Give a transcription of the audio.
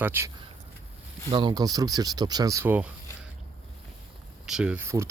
Daną konstrukcję, czy to przęsło, czy furtkę.